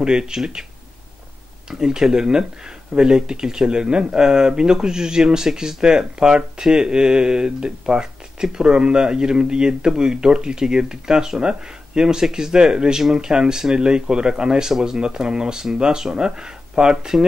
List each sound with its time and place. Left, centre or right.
0.0 s speech: centre
1.7 s speech: centre